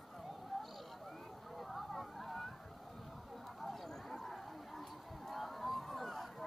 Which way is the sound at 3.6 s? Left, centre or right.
Centre.